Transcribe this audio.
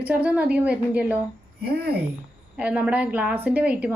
Charge ഒന്നും അധികം വരുന്നില്ലല്ലോ. ഏയ്. നമ്മുടെ ഗ്ലാസിന്റെ വെയിറ്റ്.